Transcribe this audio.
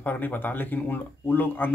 नहीं पता, लेकिन उन लोग अंदर।